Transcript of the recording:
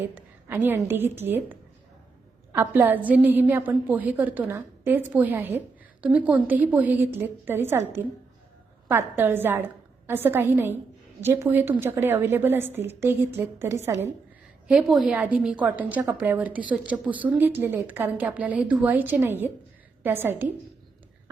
आणि अंडी घेतली आहेत. आपला जे नेहमी आपण पोहे करतो ना तेच पोहे आहेत. तुम्ही कोणतेही पोहे घेतलेत तरी चालतील, पातळ जाड असं काही नाही. जे पोहे तुमच्याकडे अवेलेबल असतील ते घेतलेत तरी चालेल. हे पोहे आधी मी कॉटनच्या कपड्यावरती स्वच्छ पुसून घेतलेले आहेत, कारण की आपल्याला हे धुवायचे नाही आहेत त्यासाठी.